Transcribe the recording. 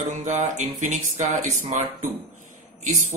करूंगा इन्फिनिक्स का स्मार्ट 2। इस